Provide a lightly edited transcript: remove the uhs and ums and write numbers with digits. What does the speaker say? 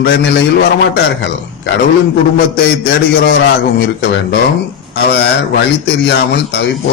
நிலையில் வரமாட்டார்கள். கடவுளின் குடும்பத்தை தேடுகிறவராகவும் இருக்க வேண்டும். அவர் வழி தெரியாமல்.